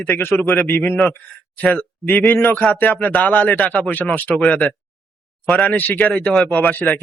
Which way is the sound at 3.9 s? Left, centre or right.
Left.